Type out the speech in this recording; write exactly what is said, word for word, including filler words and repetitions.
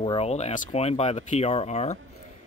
World, as coined by the P R R.